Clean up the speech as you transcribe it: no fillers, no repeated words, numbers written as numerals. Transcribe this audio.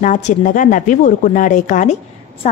చిన్నగా నవ్వి ఊరుకున్నాడే కాని.